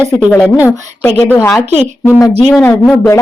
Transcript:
ಸ್ಥಿತಿಗಳನ್ನು ತೆಗೆದುಹಾಕಿ ನಿಮ್ಮ ಜೀವನವನ್ನು.